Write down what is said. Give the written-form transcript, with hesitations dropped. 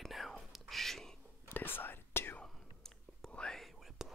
Now she decided to play with.